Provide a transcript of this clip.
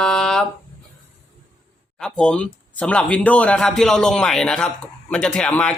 บ ครับผมสำหรับ Windows นะครับที่เราลงใหม่นะครับ มันจะแถมมา